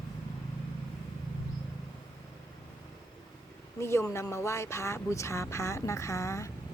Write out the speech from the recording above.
นิยมนำมาไหว้พระบูชาพระนะคะ